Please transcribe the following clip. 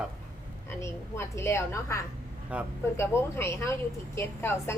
อันนี้งวดที่แล้วเนาะค่ะ ครับ เพิ่นกระวงไห้เฮาอยู่ที่79สัง